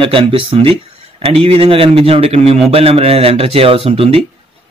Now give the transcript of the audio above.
కనిపిస్తుంది. అండ్ ఈ విధంగా కనిపించినప్పుడు ఇక్కడ మీ మొబైల్ నెంబర్ అనేది ఎంటర్ చేయాల్సి ఉంటుంది.